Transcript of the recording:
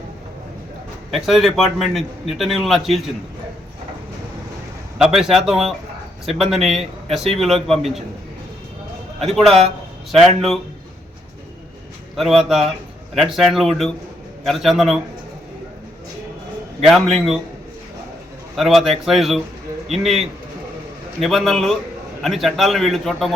Excise డిపార్ట్మెంట్ని నిట్టనిలువునా చీల్చింది. 70% సిబ్బందిని ఎస్ఈబిలోకి పంపించింది. అది కూడా శాండ్లు, తర్వాత రెడ్ శాండ్ల్వుడ్, ఎర్రచందనం, గ్యాంబ్లింగు, తర్వాత ఎక్సైజు, ఇన్ని నిబంధనలు, అన్ని చట్టాలను వీళ్ళు చూడటం.